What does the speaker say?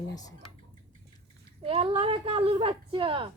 আছে। এ আল্লাহ রে, কালুর বাচ্চা।